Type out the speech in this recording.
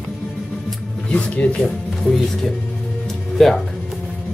Диски эти, хуиски. Так.